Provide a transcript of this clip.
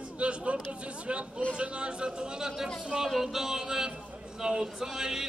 Защото си свят Боже наш, затова на Теб слава отдаваме, на Отца и